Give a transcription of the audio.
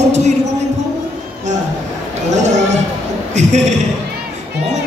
ជួយរួមនឹងផងបាទឥឡូវ។